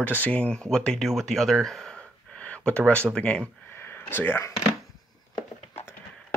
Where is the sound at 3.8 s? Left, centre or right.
Left.